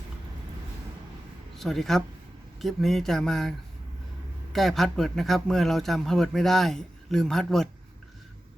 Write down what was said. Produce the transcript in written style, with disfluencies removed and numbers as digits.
สวัสดีครับ คลิปนี้จะมา แก้ password นะครับ เมื่อเราจำ password ไม่ได้ ลืม password.